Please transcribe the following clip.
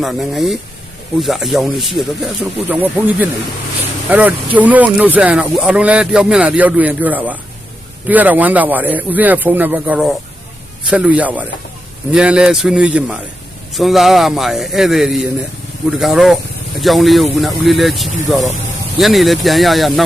နိုင်ငံရေးဥစ္စာအယောင်တွေရှိရတော့ကဲဆိုတော့ကိုကြောင့်ကဘုန်းကြီးဖြစ်နေပြီ။အဲ့တော့ကြုံတော့နှုတ်ဆက်ရင်တော့အခုအားလုံးလည်းတယောက်မျက်နှာတယောက်တွေ့ရင်ပြောတာပါ။တွေ့ရတာဝမ်းသာပါတယ်ဦးဇင်းရဲ့ဖုန်းနံပါတ်ကတော့ဆက်လို့ရပါတယ်အမြန်လဲဆွေးနွေးခြင်းပါတယ်စွန်စားရမှာရဲ့ဧည့်သည်တွေနဲ့ခုတခါတော့အကြောင်းလေးကိုခုနဦးလေးလဲချီးကျူးသွားတော့ညနေလဲပြန်ရရနောက်။